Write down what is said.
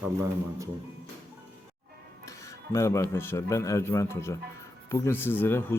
Allah'a emanet olun. Merhaba arkadaşlar, ben Ercüment Hoca. Bugün sizlere